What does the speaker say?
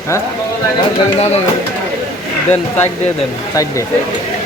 হ্যাঁ, দেন সাইড দিয়ে দেন, সাইড দিয়ে।